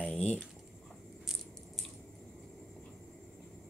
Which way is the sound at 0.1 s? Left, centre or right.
Centre.